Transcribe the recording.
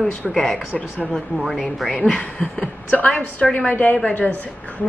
Always forget because I just have like morning brain. So I am starting my day by just